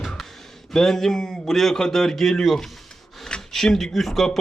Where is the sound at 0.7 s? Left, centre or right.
Centre.